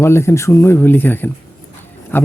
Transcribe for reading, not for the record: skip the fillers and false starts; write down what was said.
আবার লেখেন 0, এভাবে লিখে রাখেন।